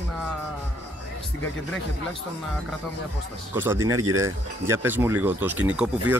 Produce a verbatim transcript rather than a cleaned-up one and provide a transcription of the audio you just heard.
Να... Στην κακεντρέχεια τουλάχιστον να κρατάω μια απόσταση. Κωνσταντίνε Αργυρέ, για πες μου λίγο το σκηνικό που βίωσες.